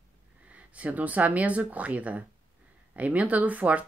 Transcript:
Sentam-se à mesa corrida. A emenda do Forte.